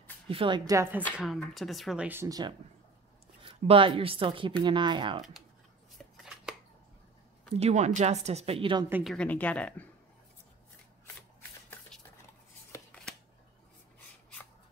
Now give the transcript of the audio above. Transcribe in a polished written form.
You feel like death has come to this relationship, but you're still keeping an eye out. You want justice, but you don't think you're going to get it.